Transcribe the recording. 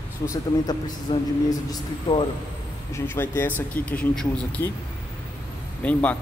Se você também está precisando de mesa de escritório, a gente vai ter essa aqui que a gente usa aqui, bem bacana.